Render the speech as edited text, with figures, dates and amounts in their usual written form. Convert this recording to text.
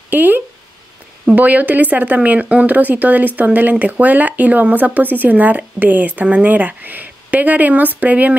Y voy a utilizar también un trocito de listón de lentejuela y lo vamos a posicionar de esta manera. Pegaremos previamente.